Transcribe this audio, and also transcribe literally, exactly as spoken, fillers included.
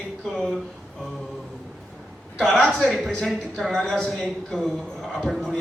एक अ, काळाचं रिप्रेझेंट करणारे असं एक अ, आपण म्हणूया.